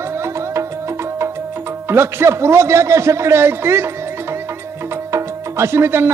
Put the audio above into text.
लक्षपूर्वक या कॅसेटकडे ऐकतील अशी मी त्यांना.